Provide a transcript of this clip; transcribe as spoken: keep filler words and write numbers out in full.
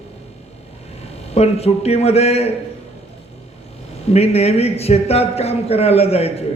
पण सुट्टीमध्ये मी नेहमी शेतात काम करायला जायचो.